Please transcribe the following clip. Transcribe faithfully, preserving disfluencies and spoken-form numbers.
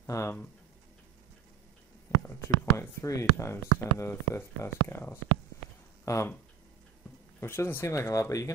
Um, you know, two point three times ten to the fifth pascals. Um, which doesn't seem like a lot, but you can